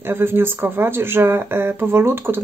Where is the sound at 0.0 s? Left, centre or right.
Right.